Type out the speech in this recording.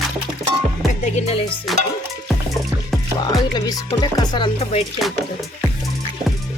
పెద్ద గిన్నెలు వేస్తున్నాను. బాగా ఇట్లా విసుకుంటే కసరంతా బయటికి వెళ్ళిపోతుంది.